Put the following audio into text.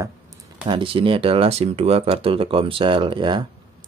Nah, di sini adalah SIM 2 kartu Telkomsel ya.